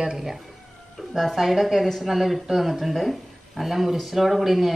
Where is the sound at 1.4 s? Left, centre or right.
Centre.